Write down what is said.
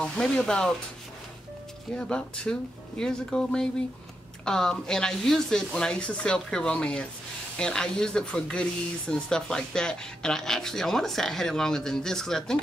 Maybe about, yeah, about 2 years ago maybe. And I used it when I used to sell Pure Romance, and I used it for goodies and stuff like that. And I want to say I had it longer than this because I think